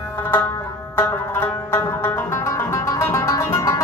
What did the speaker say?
(no speech)